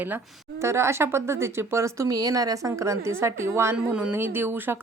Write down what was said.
तर अशा पद्धतीची पर्स तुम्ही येणाऱ्या संक्रांतीसाठी वाण म्हणूनही देऊ शकता.